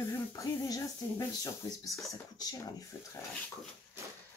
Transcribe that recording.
Vu le prix déjà, c'était une belle surprise parce que ça coûte cher, hein, les feutres à alcool.